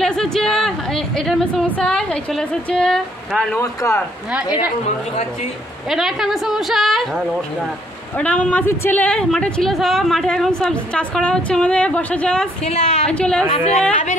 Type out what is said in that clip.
এসেছে, এটা মেসোমশাই, এই চলে এসেছে। হ্যাঁ নমস্কার। হ্যাঁ, এটা মাংস খাচ্ছি। এটা একটা মেসোমশাই। হ্যাঁ নমস্কার। ওটা আমার মাসির ছেলে, মাঠে ছিল সব, মাঠে এখন সব চাষ করা হচ্ছে আমাদের বর্ষা চাষ। চলে এসেছে।